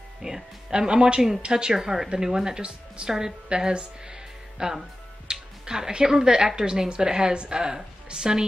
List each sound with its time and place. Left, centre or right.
0.2 s a woman's voice: centre